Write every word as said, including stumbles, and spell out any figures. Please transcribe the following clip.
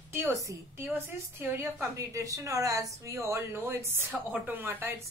T O C. T O C is theory of computation, or as we all know, it's automata. It's